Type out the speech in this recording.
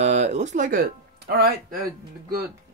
It looks like a, alright, good.